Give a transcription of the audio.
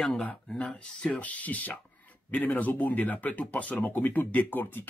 Yanga na sœur Shisha. Bien aimé, nazobondela, après topasola makomi, todécortique.